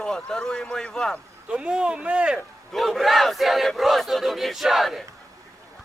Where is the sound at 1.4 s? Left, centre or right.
Centre.